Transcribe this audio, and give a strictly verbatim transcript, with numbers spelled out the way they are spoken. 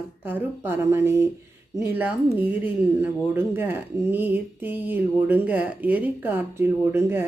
தருப்பரமனே. நிலம் நீரில் ஒடுங்க, நீர் தீயில் ஒடுங்க, எரிகாற்றில் ஒடுங்க.